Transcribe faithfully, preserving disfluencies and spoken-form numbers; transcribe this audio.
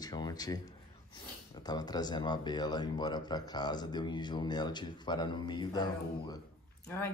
Ontem eu tava trazendo a Bela embora pra casa, deu um enjoo nela, tive que parar no meio da rua. Ai.